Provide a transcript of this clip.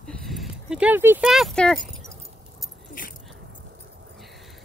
You gotta be faster.